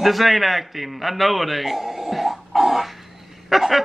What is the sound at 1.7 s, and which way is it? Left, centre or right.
Dog, centre.